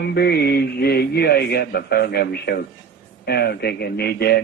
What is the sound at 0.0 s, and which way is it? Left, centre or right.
Speech, left.